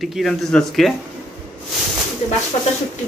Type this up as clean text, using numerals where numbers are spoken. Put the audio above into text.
কি রাঁধতেছ আজকে? বাঁশপাতা শুটকি।